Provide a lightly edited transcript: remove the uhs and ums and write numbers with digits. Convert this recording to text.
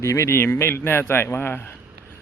ดีไม่ดีไม่แน่ใจว่า